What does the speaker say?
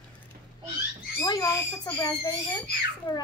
Roy, you want to put some raspberries in? Some more.